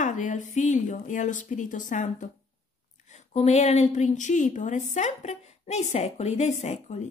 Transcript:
Padre, al Figlio e allo Spirito Santo, come era nel principio, ora e sempre, nei secoli dei secoli.